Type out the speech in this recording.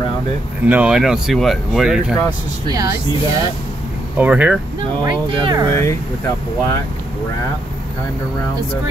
Around it. No, I don't see what you're talking across the street. you see Yeah, I see that? It. Over here? No, right the other way with that black wrap kind of around the.